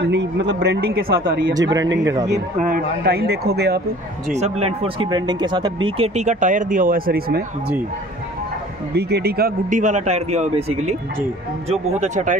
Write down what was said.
नहीं, मतलब ब्रांडिंग के साथ आ रही है जी, ब्रांडिंग के साथ। ये टाइम देखोगे आप जी, सब लैंड फोर्स की ब्रांडिंग के साथ है। BKT का टायर दिया हुआ है सर इसमें जी, BKT का गुड्डी वाला टायर दिया हुआ है बेसिकली जी, जो बहुत अच्छा टायर।